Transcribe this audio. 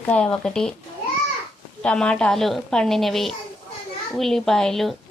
ఒకటి, టమాటాలు పండినవి, ఉల్లిపాయలు.